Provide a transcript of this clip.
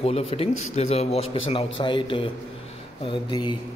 Kohler fittings. There's a wash basin outside the